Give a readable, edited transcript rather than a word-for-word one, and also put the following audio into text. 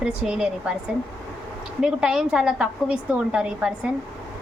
చేయలేరు ఈ పర్సన్. మీకు టైం చాలా తక్కువ ఇస్తూ ఉంటారు ఈ పర్సన్.